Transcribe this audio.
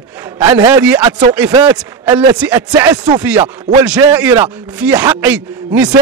عن هذه التوقيفات التي التعسفية والجائرة في حق نساء.